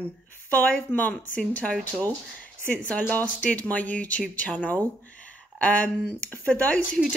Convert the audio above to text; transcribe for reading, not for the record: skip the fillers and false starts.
5 months in total since I last did my YouTube channel. For those who